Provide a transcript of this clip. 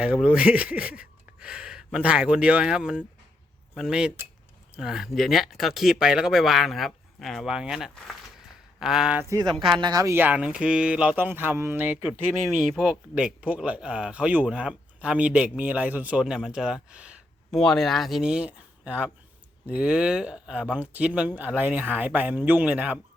ก็ไม่รู้ มันถ่ายคนเดียวนะครับ มันไม่ เดี๋ยวนี้ก็คีบไปแล้วก็ไปวางนะครับ วางงั้นอ่ะ ที่สำคัญนะครับ อีกอย่างหนึ่งคือเราต้องทำในจุดที่ไม่มีพวกเด็กพวกเขาอยู่นะครับ ถ้ามีเด็กมีอะไรซนๆเนี่ย มันจะ มั่วเลยนะทีนี้นะครับ หรือ บางชิ้นบางอะไรเนี่ยหายไปมันยุ่งเลยนะครับ